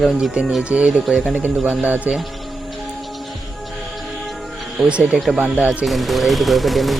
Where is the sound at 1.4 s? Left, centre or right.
Right.